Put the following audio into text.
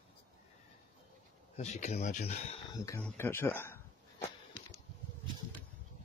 As you can imagine, I can't catch that.